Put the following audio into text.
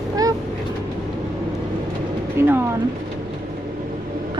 ที่นอน